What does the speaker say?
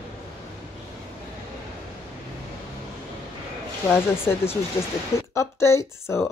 So as I said, this was just a quick update, so